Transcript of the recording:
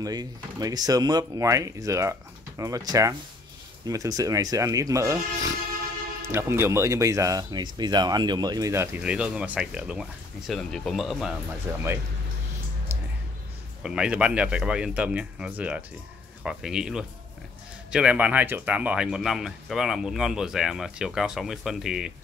Mấy cái sơ mướp ngoáy rửa nó chán. Nhưng mà thực sự ngày xưa ăn ít mỡ, nó không nhiều mỡ như bây giờ. Ngày bây giờ ăn nhiều mỡ như bây giờ thì lấy đâu mà sạch được, đúng không ạ? Ngày xưa làm gì có mỡ mà rửa mấy. Còn máy rửa bát Nhật thì các bác yên tâm nhé, nó rửa thì khỏi phải nghĩ luôn. Trước là em bán 2,8 triệu bảo hành 1 năm này. Các bác là muốn ngon bổ rẻ mà chiều cao 60 phân thì.